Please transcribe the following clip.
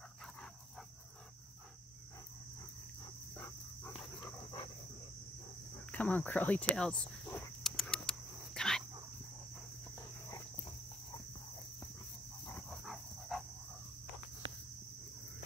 Come on, Curly Tails. Come on.